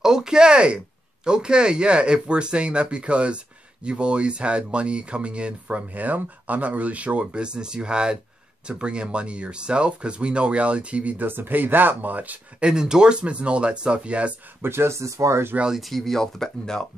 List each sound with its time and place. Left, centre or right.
0.0 s speech: centre; by 11.2 s right
11.2 s speech: right
12.6 s speech: centre
14.6 s speech: right
15.7 s speech: centre